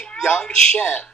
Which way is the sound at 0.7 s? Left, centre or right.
Left.